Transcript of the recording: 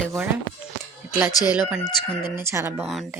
కూడా ఇట్లా చేలో పండించుకుని తింటే చాలా బాగుంటాయి.